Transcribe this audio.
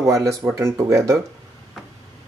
Wireless button together.